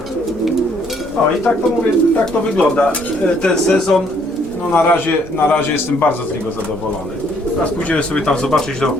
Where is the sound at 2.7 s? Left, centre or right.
Left.